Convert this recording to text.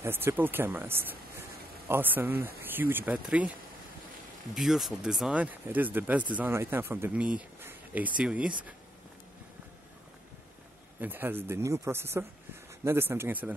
Has triple cameras, awesome huge battery, beautiful design. It is the best design right now from the Mi A series. And has the new processor, not the Snapdragon.